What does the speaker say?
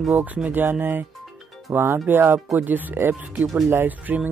Box में जाना है। वहाँ पे आपको जिस ऐप्स के ऊपर लाइव स्ट्रीमिंग।